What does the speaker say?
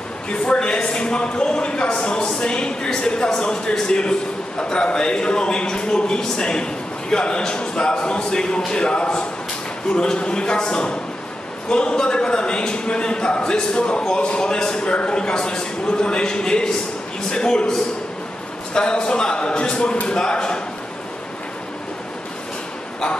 Que fornecem uma comunicação sem interceptação de terceiros, através normalmente de um login e senha, o que garante que os dados não sejam alterados durante a comunicação. Quando adequadamente implementados, esses protocolos podem assegurar comunicações seguras através de redes inseguras. Está relacionado à disponibilidade, à